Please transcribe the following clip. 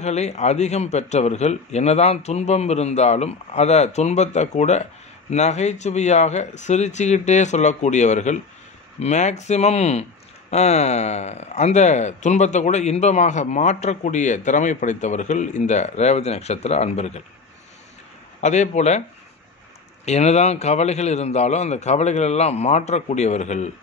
அதிகம் பெற்றவர்கள். என்னதான் துன்பம் இருந்தாலும் அதை துன்பத்தை கூட நகைச்சுவையாக சிரிச்சுக்கிட்டே சொல்லக்கூடியவர்கள். மேக்சிமம் அந்த துன்பத்தை கூட இன்பமாக மாற்றக்கூடிய திறமை படைத்தவர்கள் இந்த ரேவதி நட்சத்திர அன்பர்கள். அதே போல் என்னதான் கவலைகள் இருந்தாலும் அந்த கவலைகளெல்லாம் மாற்றக்கூடியவர்கள்.